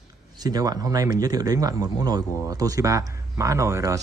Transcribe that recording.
Xin chào các bạn, hôm nay mình giới thiệu đến bạn một mẫu nồi của Toshiba, mã nồi R.